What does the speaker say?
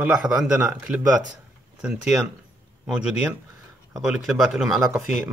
نلاحظ عندنا كليبات ثنتين موجودين، هذول الكليبات لهم علاقة في.